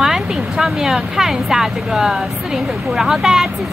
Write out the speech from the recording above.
安顶上面看一下这个四林水库，然后大家记。